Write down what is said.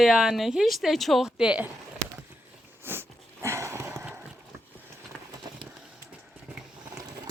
Yani hiç de çok değil.